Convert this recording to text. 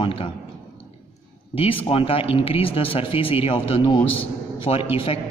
Concha. These concha increase the surface area of the nose for effective.